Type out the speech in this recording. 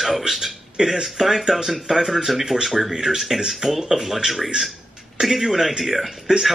Host. It has 5,574 square meters and is full of luxuries. To give you an idea, this house.